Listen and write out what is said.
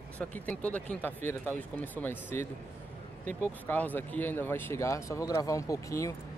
Isso aqui tem toda quinta-feira, tá? Hoje começou mais cedo. Tem poucos carros aqui, ainda vai chegar. Só vou gravar um pouquinho.